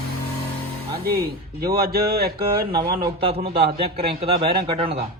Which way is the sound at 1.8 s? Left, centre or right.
Right.